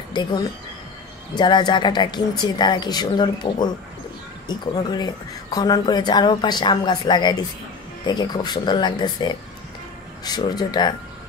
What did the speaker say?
দেখুন যারা জায়গাটা কিনছে তারা কি সুন্দর পুকুর করে খনন করে চারপাশে আম গাছ লাগাই দিছে, দেখে খুব সুন্দর লাগতেছে সূর্যটা।